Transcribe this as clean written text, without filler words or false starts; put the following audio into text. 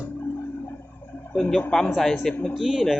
เพิ่งยกปั๊มใส่เสร็จเมื่อกี้เลย